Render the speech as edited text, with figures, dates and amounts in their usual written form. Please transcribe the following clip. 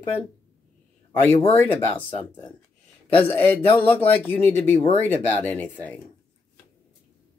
Are you worried about something? Because it don't look like you need to be worried about anything.